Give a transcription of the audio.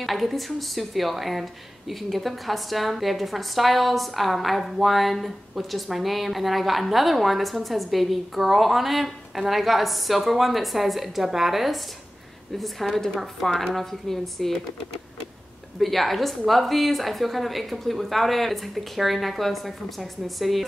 I get these from Soufeel, and you can get them custom. They have different styles. I have one with just my name, and then I got another one. This one says baby girl on it, and then I got a silver one that says Da Baddest. This is kind of a different font. I don't know if you can even see. But yeah, I just love these. I feel kind of incomplete without it. It's like the Carrie necklace, like from Sex and the City.